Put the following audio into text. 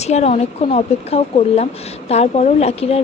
আর অনেকক্ষণ অপেক্ষাও করলাম, তারপরেও লাকিরা।